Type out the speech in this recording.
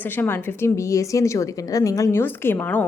Section 115BAC എന്ന് ചോദിക്കുന്നത് നിങ്ങൾ ന്യൂ സ്കീമാണോ?